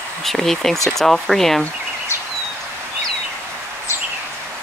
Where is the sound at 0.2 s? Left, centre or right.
Centre.